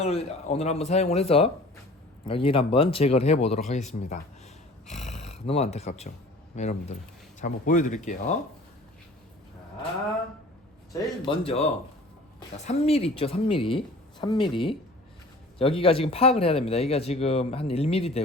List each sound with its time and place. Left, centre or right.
0.0 s speech: centre
10.9 s speech: centre